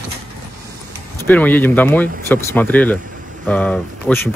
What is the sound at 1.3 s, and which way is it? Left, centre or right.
Speech, centre.